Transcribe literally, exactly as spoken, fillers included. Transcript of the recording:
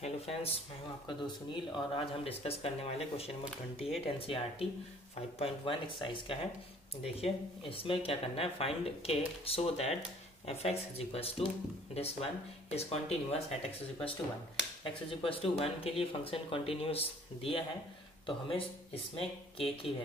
Hello friends, मैं हूं आपका दोस्त सुनील और आज हम डिस्कस करने वाले question number twenty eight N C E R T five point one exercise का है। देखिए इसमें क्या करना है, find k so that f x is equals to this one is continuous at x is equals to one. X is equals to one के लिए function continuous दिया है तो हमें इसमें के की।